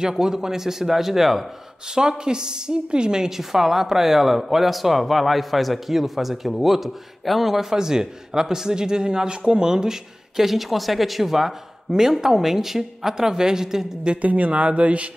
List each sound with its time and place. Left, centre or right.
0.0 s a man's voice: centre
2.0 s a woman's voice: centre
7.7 s a man's voice: centre
14.0 s speech: right